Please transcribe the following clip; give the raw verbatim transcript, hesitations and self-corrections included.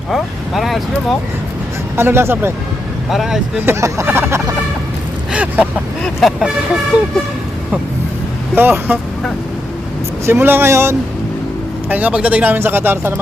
Oh, parang ice cream oh. Ano lasa, pre? Parang ice cream lang din. So, simula ngayon, hanggang pagdating namin sa Qatar, sana.